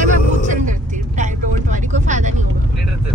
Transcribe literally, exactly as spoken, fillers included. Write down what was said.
मैं भूत से नहीं डरती, don't worry, कोई फायदा नहीं होगा। नहीं डरते।